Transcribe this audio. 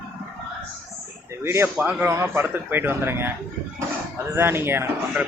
இந்த வீடியோ பார்க்குறவங்க படத்துக்கு போயிட்டு வந்துடுங்க. அதுதான் நீங்கள் எனக்கு பண்ணுற.